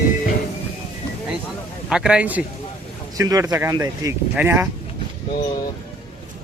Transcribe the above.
1180. सिंदवडचा कांदा आहे, ठीक आहे. आणि हा? तो.